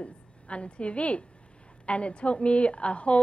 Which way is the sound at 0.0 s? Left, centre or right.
Left.